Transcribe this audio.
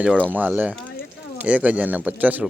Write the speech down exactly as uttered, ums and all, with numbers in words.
જોડો માલ હે, એક હજાર ને પચાસ રૂપિયા.